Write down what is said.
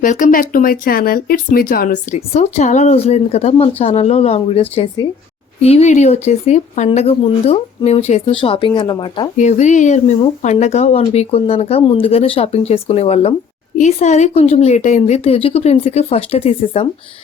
Welcome back to my channel, it's me Janusri. So చాలా రోజులైంది కదా మన ఛానల్లో లాంగ్ వీడియోస్ చేసి. ఈ వీడియో వచ్చేసి పండగ ముందు మేము చేసిన షాపింగ్ అన్నమాట. ఎవ్రీ ఇయర్ మేము పండగ 1 వీక్ ఉందనగా ముందుగానే షాపింగ్ చేసుకునే వాళ్ళం. ఈసారి కొంచెం లేట్ అయింది. తేజుకు ఫ్రెండ్స్కి ఫస్ట్ తీసేసాం.